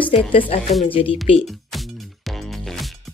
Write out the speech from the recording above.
Status akan menjadi paid.